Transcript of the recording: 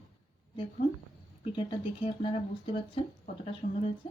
দেখুন পিঠাটা দেখে আপনারা বুঝতে পারছেন কতটা সুন্দর হয়েছে।